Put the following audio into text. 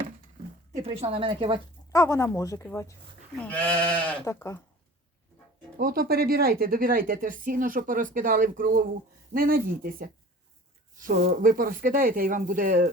Ти прийшла на мене кивати. А вона може кивати. Ну, така. Ото перебирайте, добирайте те ж сіно, що порозкидали в кругову. Не надійтеся, що ви порозкидаєте і вам буде.